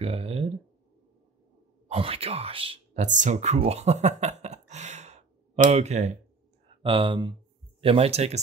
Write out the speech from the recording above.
Good. Oh my gosh, that's so cool. Okay. It might take a